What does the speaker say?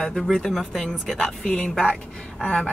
The rhythm of things, get that feeling back.